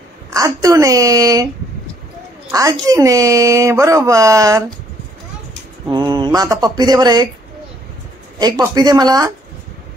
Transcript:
आतूने, आजीने, बरोबर. मग आता पप्पी दे बरं एक. एक पप्पी दे मला.